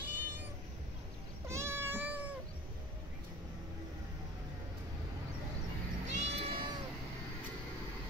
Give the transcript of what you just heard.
(no speech)